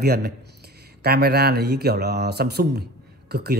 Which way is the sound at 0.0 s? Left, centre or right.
Right.